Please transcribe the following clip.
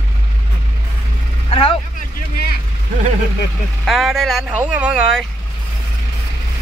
Anh Hữu. À, đây là anh Hữu nha mọi người.